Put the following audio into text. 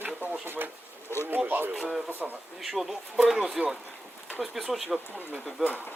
Для того, чтобы Опа, это самое, еще одну броню сделать. То есть песочек от пуль и так далее.